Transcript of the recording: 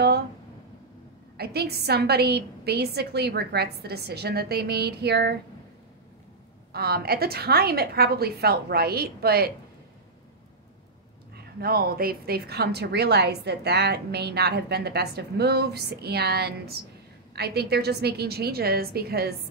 I think somebody basically regrets the decision that they made here. At the time, it probably felt right, but I don't know. They've come to realize that that may not have been the best of moves, and I think they're just making changes because